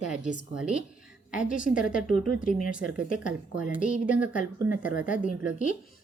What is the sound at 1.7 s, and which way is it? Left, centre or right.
Speech, centre.